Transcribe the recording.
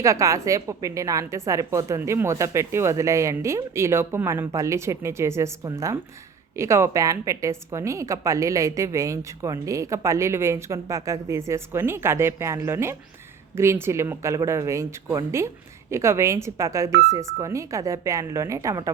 ఇక కాసేపు పిండి నానితే సరిపోతుంది, మూత పెట్టి వదిలేయండి. ఈలోపు మనం పల్లీ చట్నీ చేసేసుకుందాం. ఇక ఓ ప్యాన్ పెట్టేసుకొని ఇక పల్లీలు అయితే వేయించుకోండి. ఇక పల్లీలు వేయించుకొని పక్కకు తీసేసుకొని ఇక అదే ప్యాన్లోనే గ్రీన్ చిల్లీ ముక్కలు కూడా వేయించుకోండి. ఇక వేయించి పక్కకు తీసేసుకొని ఇక అదే ప్యాన్లోనే టమాటా.